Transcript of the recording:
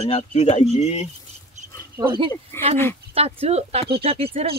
Nyaju saiki. Anu, caju tak godak ijer.